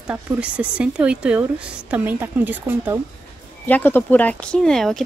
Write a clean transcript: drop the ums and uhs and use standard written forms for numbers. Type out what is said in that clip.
Tá por 68 euros, também tá com descontão. Já que eu tô por aqui, né? Aqui.